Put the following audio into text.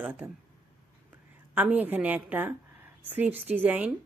স্বাগতম। আমি এখানে একটা স্লিভস ডিজাইন।